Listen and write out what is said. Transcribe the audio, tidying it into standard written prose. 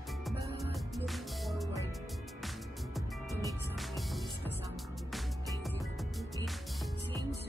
But looking forward to make some memories kasama ang 9028 since